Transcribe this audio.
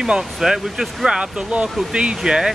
Monster, we've just grabbed a local DJ.